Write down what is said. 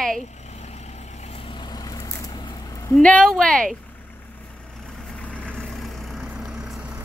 No way.